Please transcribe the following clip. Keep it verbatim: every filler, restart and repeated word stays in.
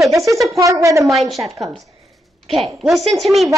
Okay, this is the part where the mine shaft comes. Okay, listen to me right.